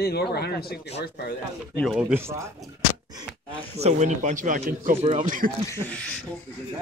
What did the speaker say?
Over 160 horsepower. You hold this. So when you punch me, I can cover up.